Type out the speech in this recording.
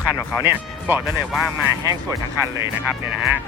คันของเขาเนี่ยบอกได้เลยว่ามาแห้งสวยทั้งคันเลยนะครับเนี่ยนะฮะ